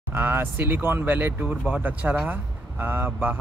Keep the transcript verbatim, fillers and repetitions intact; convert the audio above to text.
Silicon valley tour बहुत अच्छा रहा। आ, बाहर।